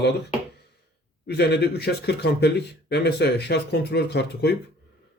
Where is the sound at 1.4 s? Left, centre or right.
Left.